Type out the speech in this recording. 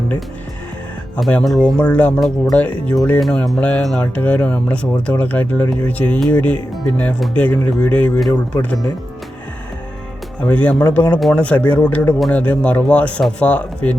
അപ്പോൾ നമ്മൾ റൂമിലുള്ള നമ്മളെ കൂടെ ജോലി ചെയ്യണോ നമ്മളെ നാട്ടുകാരോ നമ്മുടെ സുഹൃത്തുക്കളൊക്കെ ആയിട്ടുള്ളൊരു ചെറിയൊരു പിന്നെ ഫുഡ് കഴിക്കുന്ന ഒരു വീഡിയോ ഈ വീഡിയോ ഉൾപ്പെടുത്തുന്നുണ്ട്. അപ്പോൾ ഇത് നമ്മളിപ്പോൾ ഇങ്ങനെ പോകുന്നത് സബീർ റൂട്ടിലോട്ട് പോകുന്നത്. അത് മർവ, സഫ, പിന്നെ.